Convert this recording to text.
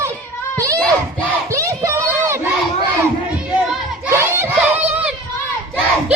Please, please silence. Please silence.